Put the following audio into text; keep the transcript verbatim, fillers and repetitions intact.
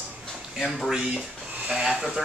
And breathe. Okay, after thirty.